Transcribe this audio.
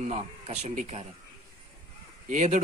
കഷണ്ടിക്കാരൻ. ഏതെടു.